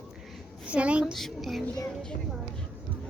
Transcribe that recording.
Selen.